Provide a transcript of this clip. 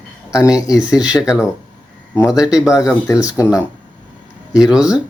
అనే ఈ శీర్షికలో మొదటి భాగం తెలుసుకున్నాం. ఈరోజు.